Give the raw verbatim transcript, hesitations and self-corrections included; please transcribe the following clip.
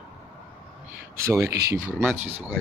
Są jakieś informacje, słuchajcie.